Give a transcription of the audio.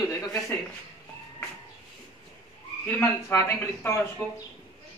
हो जाएगा। कैसे, फिर मैं साथ में लिखता हूँ इसको।